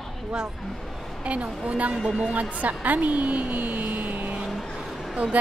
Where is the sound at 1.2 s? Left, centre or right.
Right.